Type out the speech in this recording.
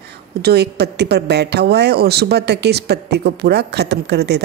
जो एक पत्ती पर बैठा हुआ है और सुबह तक इस पत्ती को पूरा ख़त्म कर देता।